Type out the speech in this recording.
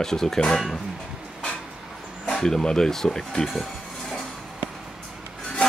Also cannot. No? See, the mother is so active.